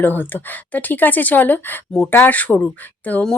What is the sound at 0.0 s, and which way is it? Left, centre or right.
Speech, left.